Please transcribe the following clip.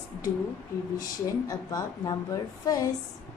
Do revision about number first.